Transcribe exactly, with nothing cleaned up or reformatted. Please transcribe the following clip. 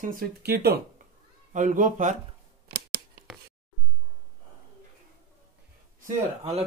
With ketone, I will go for here.